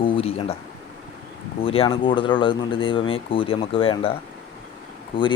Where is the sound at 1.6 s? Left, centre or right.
Left.